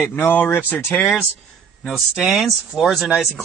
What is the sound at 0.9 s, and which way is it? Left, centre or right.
Speech, left.